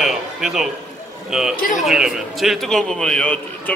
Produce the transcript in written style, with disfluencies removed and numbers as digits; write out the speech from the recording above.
계속 해주려면 제일 뜨거운 부분은 좀.